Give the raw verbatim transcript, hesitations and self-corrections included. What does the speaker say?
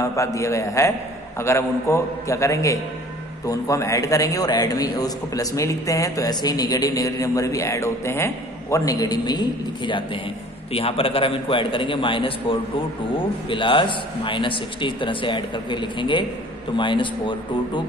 हमारे पास दिया गया है, अगर हम उनको क्या करेंगे तो उनको हम ऐड करेंगे और ऐड में उसको प्लस में ही लिखते हैं। तो ऐसे ही negative negative number भी ऐड होते हैं और नेगेटिव में ही लिखे जाते हैं। तो यहाँ पर अगर हम इनको ऐड करेंगे minus four two two plus minus sixty, इस तरह से ऐड करके लिखेंगे तो minus four two two.